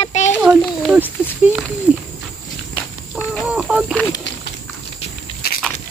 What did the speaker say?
Baby. Oh, there's this baby. Oh, huggy.